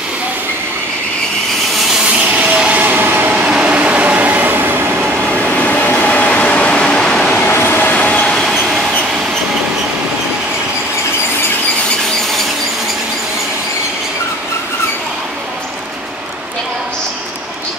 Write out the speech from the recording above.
고맙습니다. 19시 30.